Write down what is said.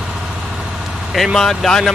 એમાં દાન.